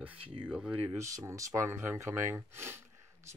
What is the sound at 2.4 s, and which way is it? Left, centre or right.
Speech, right.